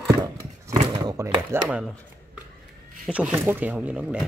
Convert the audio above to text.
Đó, 90 ngàn. Con này đẹp dã man luôn. Nói chung Trung Quốc thì hầu như nó cũng đẹp.